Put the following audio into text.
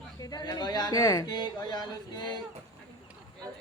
Goyang, goyang sikit, goyang sikit.